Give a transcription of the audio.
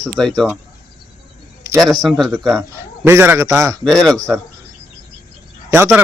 ಸತ್ತಾಯ್ತು. ಯಾರು ಸಂಪರ್ಕಕ್ಕ? ಬೇಜಾರಾಗುತ್ತಾ? ಬೇಜಾರಾಗುತ್ತೆ ಸರ್. ಯಾವ ಥರ?